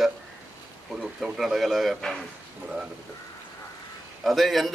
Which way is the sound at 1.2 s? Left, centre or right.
Centre.